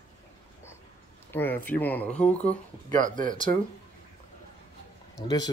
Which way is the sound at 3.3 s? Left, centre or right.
Centre.